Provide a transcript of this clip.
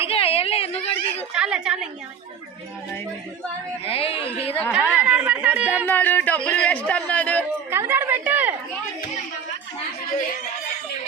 చాలా చాలా. వద్దన్నాడు, డబ్బులు వేస్ట్ అన్నాడు. కలదాడు పెట్టు.